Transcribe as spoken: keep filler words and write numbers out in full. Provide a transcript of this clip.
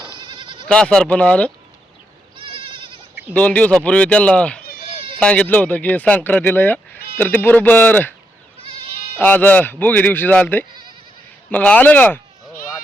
कासार पण आलं. दोन दिवसापूर्वी त्यांना सांगितलं होतं की संक्रांतीला या, तर ते बरोबर आज भोगी दिवशी चालते. मग आलं का?